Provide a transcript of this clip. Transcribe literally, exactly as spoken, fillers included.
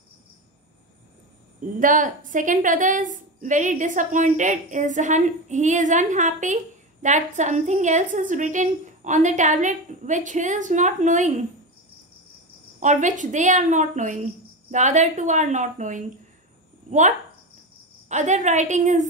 The second brother is very disappointed, is un- he is unhappy that something else is written on the tablet which he is not knowing, or which they are not knowing, the other two are not knowing. What other writing is